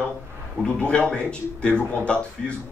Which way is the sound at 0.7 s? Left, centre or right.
Centre.